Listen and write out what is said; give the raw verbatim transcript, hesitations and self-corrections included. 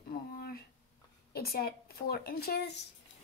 More. It's at four inches.